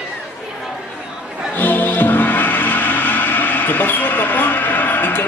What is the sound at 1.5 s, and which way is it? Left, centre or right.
Music, left.